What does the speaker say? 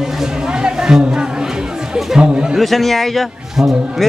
Lucerne यहाँ eyes.